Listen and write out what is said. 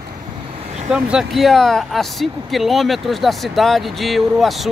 Estamos aqui a 5 quilômetros da cidade de Uruaçu.